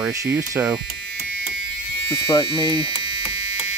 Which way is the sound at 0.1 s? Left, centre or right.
Centre.